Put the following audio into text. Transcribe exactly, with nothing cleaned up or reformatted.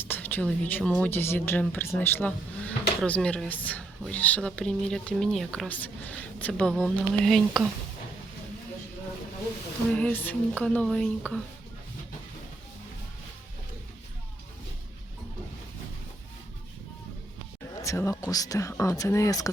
В чоловічому одязі джемпер знайшла, розмір S. Вирішила приміряти, мені якраз це бавовна легенька. Легесенька, новенька. Це Лакосте. А, це не S.